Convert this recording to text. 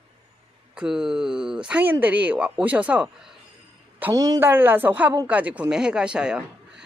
그 상인들이 오셔서 덩달라서 화분까지 구매해 가셔요.